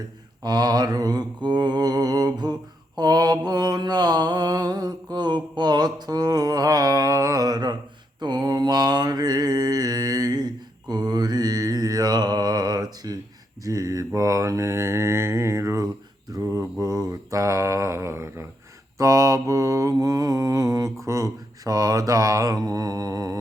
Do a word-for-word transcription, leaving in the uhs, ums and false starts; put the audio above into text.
আর কভু হব না কো পথহারা, তোমারে করিয়াছি জীবনের ধ্রুব তারা। তব মুখ সদা।